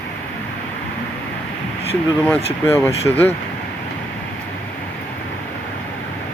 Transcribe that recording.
Şimdi duman çıkmaya başladı.